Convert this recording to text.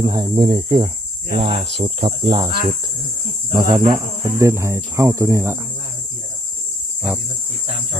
ให้มื้อนี้คือล่าสุดครับล่าสุด นะครับเนาะเพิ่นเด่นให้เฮาตัวนี้ละ ครับ ติดตามช่อง